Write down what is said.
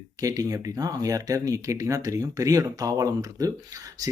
கேட்டிங்க அப்படின்னா அங்கே யார்கிட்டயாவது நீங்கள் கேட்டிங்கன்னா தெரியும். பெரிய இடம் தாவாளம்ன்றது.